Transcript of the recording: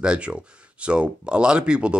So a lot of people, though,